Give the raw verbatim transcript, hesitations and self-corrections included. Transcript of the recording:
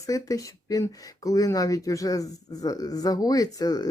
Щоб він, коли навіть вже загоїться,